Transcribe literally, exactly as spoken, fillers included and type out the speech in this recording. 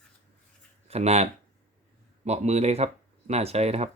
ขนาด เหมาะมือเลยครับ น่าใช้นะครับ